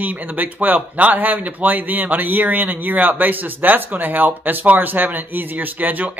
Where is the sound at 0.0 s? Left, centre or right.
Right.